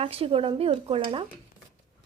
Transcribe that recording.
ದ್ರಾಕ್ಷಿ ಗೋಡಂಬಿ ಹುರ್ಕೊಳ್ಳೋಣ.